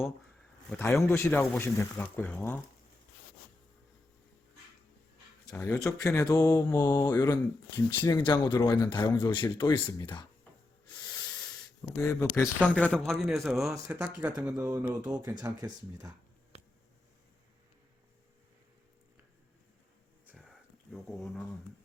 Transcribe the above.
뭐 다용도실이라고 보시면 될 것 같고요. 자, 이쪽 편에도 뭐 이런 김치냉장고 들어와 있는 다용도실 또 있습니다. 여기 뭐 배수 상태 같은 거 확인해서 세탁기 같은 거 넣어도 괜찮겠습니다. 자, 요거는.